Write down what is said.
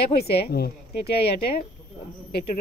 হৈছে, তেতিয়া ইয়াতে।